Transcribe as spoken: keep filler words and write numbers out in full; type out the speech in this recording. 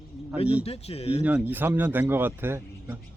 몇 년 됐지? 이 년, 이, 삼 년 된 것 같아.